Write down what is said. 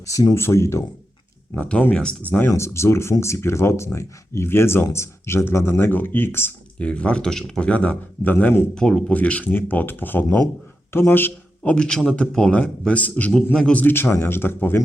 sinusoidą. Natomiast znając wzór funkcji pierwotnej i wiedząc, że dla danego x jej wartość odpowiada danemu polu powierzchni pod pochodną, to masz obliczone te pole bez żmudnego zliczania, że tak powiem.